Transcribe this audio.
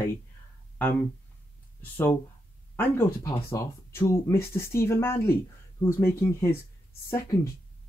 So I'm going to pass off to Mr. Stephen Manley, who's making his second